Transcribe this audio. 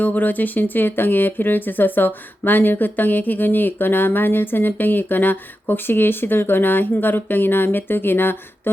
유업으로 주신 주의 땅에 비를 주소서. 만일 그 땅에 기근이 있거나 만일 전염병이 있거나 곡식이 시들거나 흰가루병이나 메뚜기나.